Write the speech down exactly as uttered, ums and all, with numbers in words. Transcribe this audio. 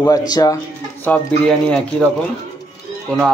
বাচ্চা সব বিরিয়ানি একই রকম, কোনো।